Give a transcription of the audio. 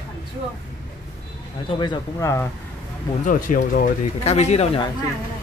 Đấy thôi bây giờ cũng là 4 giờ chiều rồi thì cái card visit đâu nhỉ?